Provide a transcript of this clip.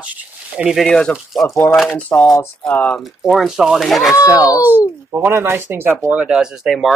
Any videos of Borla installs or installed any of their cells. But one of the nice things that Borla does is they